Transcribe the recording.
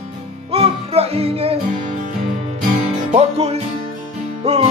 Ukrainie, pokój.